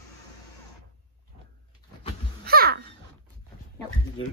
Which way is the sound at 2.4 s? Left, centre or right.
Right.